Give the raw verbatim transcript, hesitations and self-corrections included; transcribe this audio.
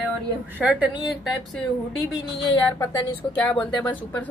और ये शर्ट नहीं है, एक टाइप से हुडी भी नहीं है यार, पता नहीं इसको क्या बोलते हैं, बस ऊपर।